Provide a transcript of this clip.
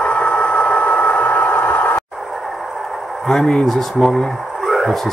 I mean this model with the